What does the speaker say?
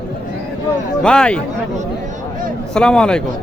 ভাই সালাম আলাইকুম।